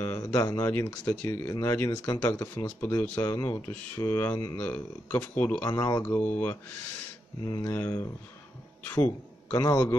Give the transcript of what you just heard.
Да, на один, кстати, на один из контактов у нас подается, ну, то есть ко входу аналогового, к аналоговому.